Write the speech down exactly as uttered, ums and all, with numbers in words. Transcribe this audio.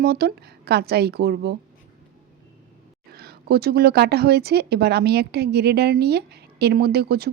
মতন কাঁচাই করব। কচুগুলো কাটা হয়েছে। এবার আমি একটা গ্রেডার নিয়ে এর মধ্যে কচু।